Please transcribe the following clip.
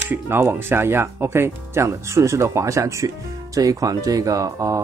去，然后往下压，OK，这样的顺势的滑下去。这一款这个。